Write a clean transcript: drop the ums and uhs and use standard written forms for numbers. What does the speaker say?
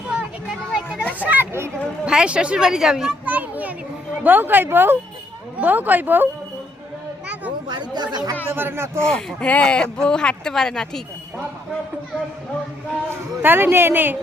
ভাইয়ের শ্বশুর বাড়ি যাবি। বউ কই? বউ, বউ কই? বউ হাঁটতে পারে না তো। হ্যাঁ, বউ হাঁটতে পারে না ঠিক। তাহলে নে নে।